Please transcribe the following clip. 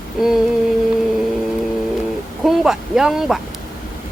0번, 0번.